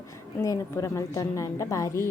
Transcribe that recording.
ಉಂದೆನ್ ಪೂರ ಮಲ್ತೊಂಡಾಂಡ ಬಾರಿ.